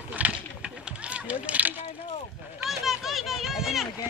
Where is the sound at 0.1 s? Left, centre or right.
Right.